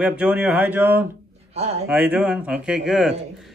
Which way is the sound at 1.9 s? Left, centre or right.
Centre.